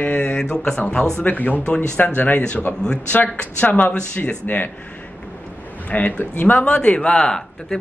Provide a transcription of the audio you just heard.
どっかさんを倒すべく4頭にしたんじゃないでしょうか。むちゃくちゃ眩しいですね。今までは、例え